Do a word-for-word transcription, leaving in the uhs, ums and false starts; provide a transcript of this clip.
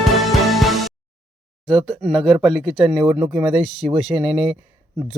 जत नगरपालिकेच्या निवडणुकीमध्ये शिवसेनेने.